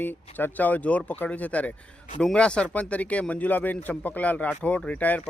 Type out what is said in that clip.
ચર્ચાઓ જોર પકડ્યું છે, ત્યારે ડુંગરા સરપંચ તરીકે મંજુલાબેન ચંપકલાલ રાઠોડ રિટાયર.